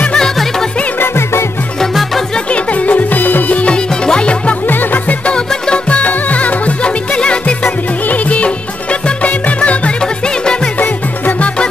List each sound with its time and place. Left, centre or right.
0.9 s music: left
2.7 s music: left
3.7 s music: left
4.6 s music: left
5.7 s music: left
10.8 s music: left